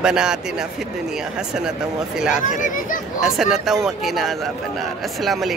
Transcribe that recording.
रब्बना आतिना फिद दुनिया हसनतन व फिल आखिरति हसनतन व क़िना अज़ाबन्नार। अस्सलाम।